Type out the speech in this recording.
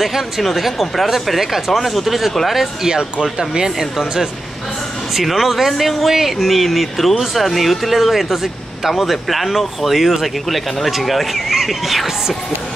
Si nos dejan comprar de pérdida calzones, útiles escolares y alcohol también. Entonces, si no nos venden, güey, ni truzas, ni útiles, güey, entonces estamos de plano jodidos aquí en Culiacán a la chingada. Hijo de su.